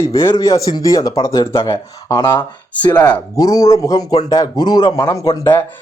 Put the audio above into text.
வேர்வையாக சிந்தி அந்த படத்தை எடுத்தாங்க. ஆனால் சில குரூர முகம் கொண்ட, குரூர மனம் கொண்ட